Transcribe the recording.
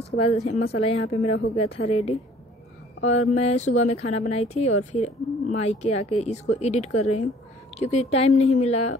उसके बाद मसाला यहाँ पे मेरा हो गया था रेडी। और मैं सुबह में खाना बनाई थी और फिर मायके आके इसको एडिट कर रही हूँ क्योंकि टाइम नहीं मिला।